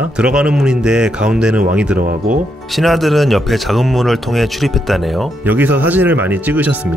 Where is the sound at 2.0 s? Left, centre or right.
Right.